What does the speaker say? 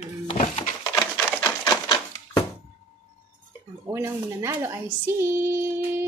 Ang unang nanalo ay si...